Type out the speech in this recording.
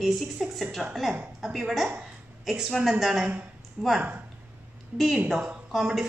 6 etcetera അല്ലേ? അപ്പോൾ ഇവിടെ x1 എന്താണ്? 1. ഡി ഉണ്ടോ? കോമൺ.